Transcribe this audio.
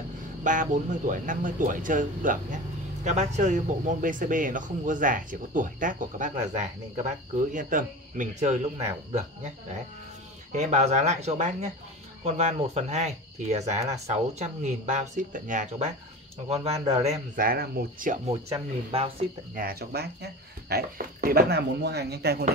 3 40 tuổi, 50 tuổi chơi cũng được nhé. Các bác chơi bộ môn BCB nó không có già, chỉ có tuổi tác của các bác là già, nên các bác cứ yên tâm, mình chơi lúc nào cũng được nhé. Đấy. Thì em báo giá lại cho bác nhé. Con van 1/2 thì giá là 600.000 bao ship tận nhà cho bác. Còn con van Drem giá là 1.100.000 bao ship tận nhà cho bác nhé. Đấy. Thì bác nào muốn mua hàng nhanh tay.